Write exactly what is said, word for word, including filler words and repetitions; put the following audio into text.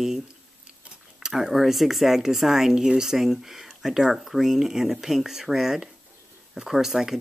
Or a zigzag design using a dark green and a pink thread. Of course, I could